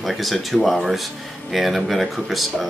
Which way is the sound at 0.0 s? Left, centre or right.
Centre.